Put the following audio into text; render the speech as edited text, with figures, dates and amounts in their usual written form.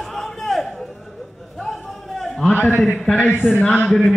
ஆட்டத்தின் கடைசி 4 நிமிடம்.